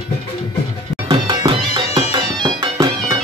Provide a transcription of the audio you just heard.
(no speech)